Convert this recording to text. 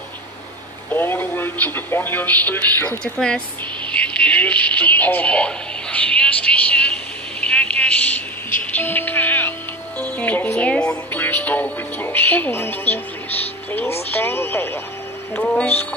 All the way to the Onion Station. To the class. Is the Palmite. Onion Station, Caracas, KL. Platform 1, please door be closed. Please stand clear. Doors.